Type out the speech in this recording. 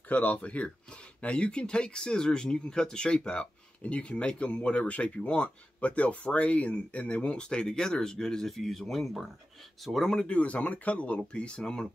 Cut off of here. Now you can take scissors and you can cut the shape out and you can make them whatever shape you want, but they'll fray and they won't stay together as good as if you use a wing burner. So what I'm going to do is I'm going to cut a little piece and I'm going to